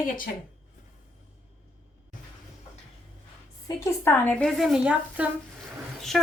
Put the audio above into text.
Geçelim. 8 tane bezemi yaptım.